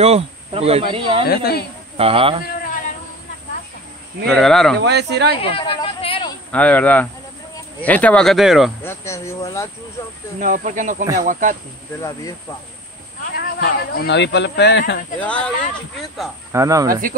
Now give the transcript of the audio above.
Yo. Trompa amarilla, ¿este? Ajá. Mire, ¿lo regalaron? Te voy a decir algo. Ah, de verdad. ¿Este aguacatero? No, porque no come aguacate. De la avispa. Una avispa le pega. Era bien chiquita. Ah, no, hombre. Así.